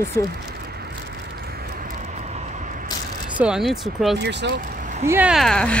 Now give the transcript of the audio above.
So I need to cross. Yourself? Yeah.